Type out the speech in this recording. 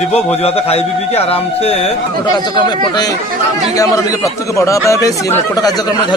ଯିବ, ଭୋଜି ଭାତ ଖାଇ ପିଇକି ଆରାମସେ। ମୁକୁଟ କାର୍ଯ୍ୟକ୍ରମ ଏପଟେ ଯିଏକି ଆମର ନିଜ ପ୍ରତୀକ ବଡ଼ ବାପା ହେବେ, ସିଏ ମୁକୁଟ କାର୍ଯ୍ୟକ୍ରମ।